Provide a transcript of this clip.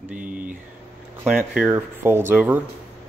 The clamp here folds over.